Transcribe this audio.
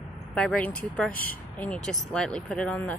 Vibrating toothbrush, and you just lightly put it on the